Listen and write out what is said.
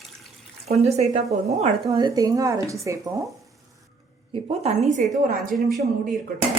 கொஞ்சம் சேர்த்தா போதும். அடுத்து வந்து தேங்காய் அரைச்சி சேர்ப்போம். இப்போது தண்ணி சேர்த்து ஒரு 5 நிமிஷம் மூடி இருக்கட்டும்.